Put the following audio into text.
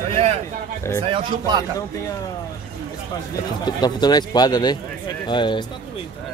Isso aí é o Chewbacca. Então tem a espadinha. Tá faltando a espada, né? Ah, é.